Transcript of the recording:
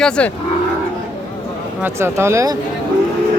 আছে। আচ্ছা, তাহলে।